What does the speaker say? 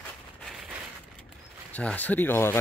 자, 서리가 와가.